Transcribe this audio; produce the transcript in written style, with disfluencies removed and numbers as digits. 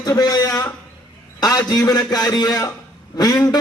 പോയ ആ ജീവനക്കാരിയെ വീണ്ടും.